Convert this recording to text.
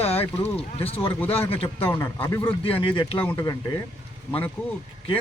ఇప్పుడు జస్ట్ వరకు ఉదాహరణ చెప్తా ఉన్నాను. అభివృద్ధి అనేది ఎట్లా ఉంటుందంటే మనకు.